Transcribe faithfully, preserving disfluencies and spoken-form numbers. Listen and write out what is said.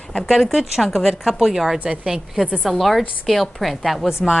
I've got a good chunk of it, a couple yards I think, because it's a large scale print. That was my